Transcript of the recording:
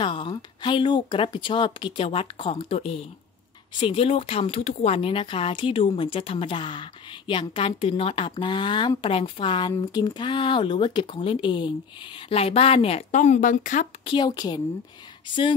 2. ให้ลูกรับผิดชอบกิจวัตรของตัวเอง สิ่งที่ลูกทำทุกๆวันเนี่ยนะคะ ที่ดูเหมือนจะธรรมดา อย่างการตื่นนอนอาบน้ำแปรงฟัน กินข้าว หรือว่าเก็บของเล่นเอง หลายบ้านเนี่ยต้องบังคับเคี่ยวเข็น ซึ่ง